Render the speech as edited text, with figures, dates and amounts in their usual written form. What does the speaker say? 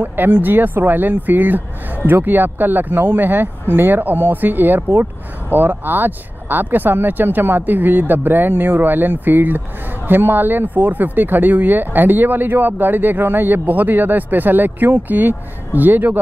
MGS royal Enfield, जो कि आपका लखनऊ में है, नियर अमौसी एयरपोर्ट। और आज आपके सामने चमचमाती हुई the brand new Royal Enfield Himalayan 450 खड़ी हुई है। एंड ये वाली जो आप गाड़ी देख रहे हो ना, ये बहुत ही ज़्यादा स्पेशल है, क्योंकि ये जो